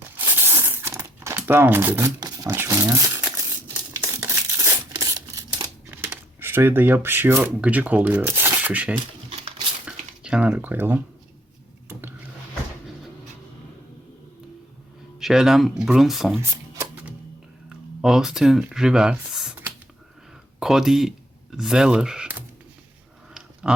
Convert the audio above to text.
Devam edelim açmaya. Şuraya da yapışıyor, gıcık oluyor şu şey. Kenara koyalım. Jalen Brunson, Austin Rivers, Cody Zeller,